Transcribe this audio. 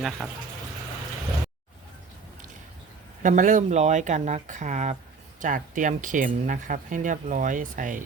นะครับ เรามาเริ่มร้อยกันนะครับ จากเตรียมเข็มนะครับ ให้เรียบร้อยใส่